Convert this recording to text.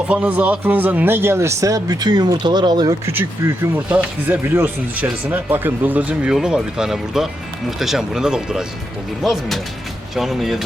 Kafanıza aklınıza ne gelirse bütün yumurtaları alıyor. Küçük büyük yumurta dizebiliyorsunuz içerisine. Bakın bıldırcın bir yolu var bir tane burada. Muhteşem. Bunu da dolduracağım. Doldurmaz mı ya? Canını yedi.